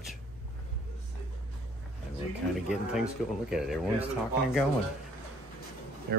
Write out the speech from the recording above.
And we're kind of getting things going. Look at it. Everyone's talking and going.